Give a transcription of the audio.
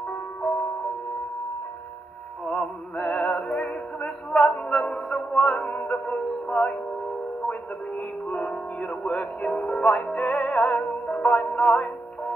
America, this London's a wonderful sight, with the people here working by day and by night.